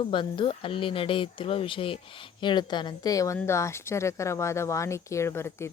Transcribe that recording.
ಬಂದು ಅಲ್ಲಿ ನಡೆಯುತ್ತಿರುವ ವಿಷಯ ಹೇಳುತ್ತಾನಂತೆ. ಒಂದು ಆಶ್ಚರ್ಯಕರವಾದ ವಾಣಿ ಕೇಳಿ ಬರ್ತಿದೆ.